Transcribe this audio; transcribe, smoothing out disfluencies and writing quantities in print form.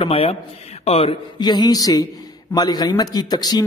फरमाया और यहीं से माल गनीमत की तकसीम।